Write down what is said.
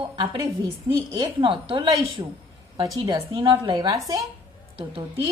આપણે 20ની એક નોટ તો લઈશું, પછી 10ની નોટ લેવાશે? તો.